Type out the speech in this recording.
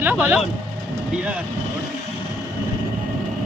বলো।